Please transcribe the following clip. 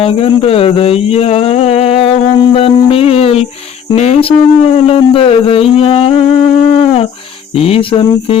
அகன்றதையா, உந்தன் மேல் நேசம் வளர்ந்ததையா, ஈசன்.